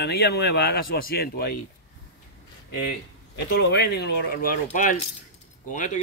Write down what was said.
Anilla nueva, haga su asiento ahí. Esto lo venden en los Aeropar. Con esto.